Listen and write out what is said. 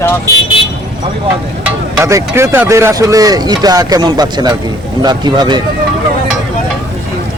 তাতে ক্রেতাদের আসলে ইটা কেমন পাচ্ছেন আর কি, আমরা কিভাবে?